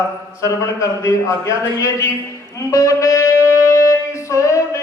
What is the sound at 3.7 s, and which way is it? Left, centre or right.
Music, left.